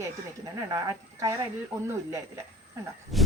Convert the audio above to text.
ആയിട്ട് നിൽക്കുന്നുണ്ട് കണ്ടോ. കയറിൽ ഒന്നുമില്ല ഇതിൽ കണ്ടോ.